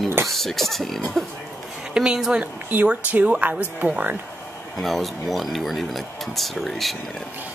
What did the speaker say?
You were 16. It means when you were 2, I was born. When I was 1, you weren't even a consideration yet.